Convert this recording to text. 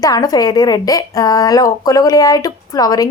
ഇതാണ് fairy red. നല്ല കൊലകൊലയായിട്ട് flowering.